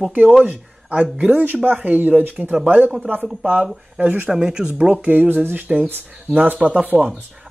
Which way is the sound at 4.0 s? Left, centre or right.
Right.